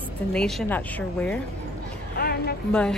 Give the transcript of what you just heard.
Destination, not sure where, but